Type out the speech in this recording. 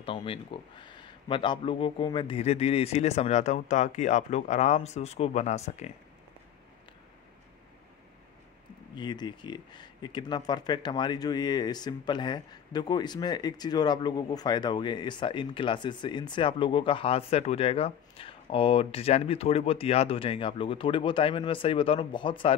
हूँ मैं इनको, बट आप लोगों को मैं धीरे धीरे इसीलिए समझाता हूँ ताकि आप लोग आराम से उसको बना सकें। ये देखिए ये कितना परफेक्ट हमारी जो ये सिंपल है। देखो इसमें एक चीज़ और आप लोगों को फ़ायदा हो गया इस इन क्लासेस से, इनसे आप लोगों का हाथ सेट हो जाएगा और डिज़ाइन भी थोड़े बहुत याद हो जाएंगे आप लोगों को। थोड़े बहुत, I mean मैं सही बता रहा हूँ, बहुत सारे।